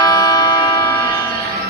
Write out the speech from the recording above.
(no speech)